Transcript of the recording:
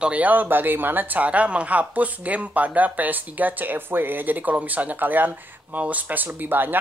Tutorial bagaimana cara menghapus game pada PS3 CFW ya. Jadi kalau misalnya kalian mau space lebih banyak